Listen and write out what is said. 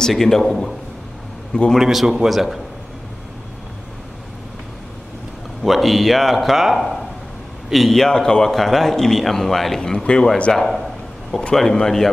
Egenda kugwa ng'omulemesa okuwa zaka. Wa iyaka wa karaimi amwalihim, nkwewaza okutwala emaali.